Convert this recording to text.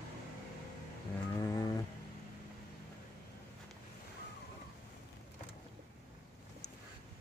Ini.